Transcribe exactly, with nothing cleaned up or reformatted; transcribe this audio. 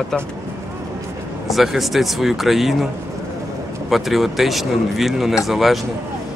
Захистить свою країну патріотичну, вільну, незалежну.